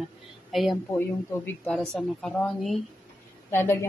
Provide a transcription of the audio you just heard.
Ayan po yung tubig para sa macaroni. Lalagyan.